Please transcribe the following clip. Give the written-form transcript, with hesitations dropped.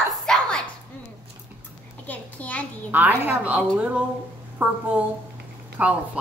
So much. I get candy. I have a little purple cauliflower.